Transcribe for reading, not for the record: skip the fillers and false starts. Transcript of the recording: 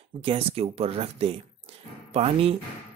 Gas के ऊपर रख दें। पानी।